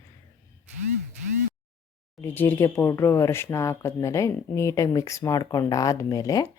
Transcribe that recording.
ನೋಡಿ, ಜೀರಿಗೆ ಪೌಡ್ರು, ಅರಿಶಿನ ಹಾಕಿದ್ಮೇಲೆ ನೀಟಾಗಿ ಮಿಕ್ಸ್ ಮಾಡ್ಕೊಂಡಾದಮೇಲೆ.